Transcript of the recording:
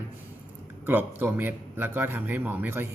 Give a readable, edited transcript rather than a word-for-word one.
กลบตัวเม็ด แล้วก็ทำให้มองไม่ค่อยเห็น